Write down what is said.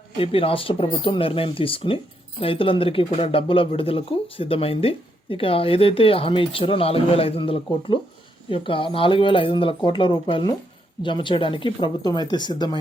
AP రాష్ట్ర ప్రభుత్వం నిర్ణయం తీసుకుని రైతులందరికీ కూడా డబ్బుల విడుదలకు సిద్ధమైంది. ఇక ఏదైతే హామీ ఇచ్చారో 4,500 కోట్లు, ఈ యొక్క 4,500 కోట్ల రూపాయలను జమ చేయడానికి ప్రభుత్వం అయితే సిద్ధమైంది.